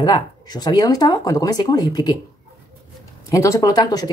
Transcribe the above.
Verdad, yo sabía dónde estaba cuando comencé, como les expliqué. Entonces, por lo tanto, yo